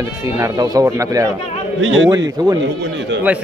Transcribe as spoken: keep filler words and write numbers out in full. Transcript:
لك السيد نهار صورت معك ولا هو النيت هو النيت. الله.